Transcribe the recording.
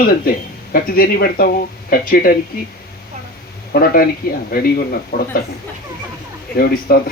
అంతే. కత్తి దేనికి పెడతాము? కట్ చేయడానికి, పొడటానికి. రెడీగా ఉన్నారు పొడతాకు. దేవుడి స్తోత్రం.